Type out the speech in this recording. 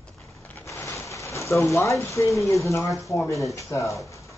So live streaming is an art form in itself.